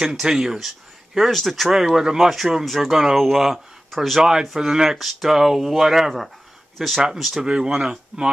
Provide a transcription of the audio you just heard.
Continues. Here's the tray where the mushrooms are going to preside for the next whatever. This happens to be one of my